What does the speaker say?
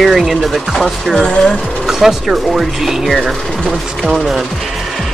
Peering into the cluster orgy here. What's going on?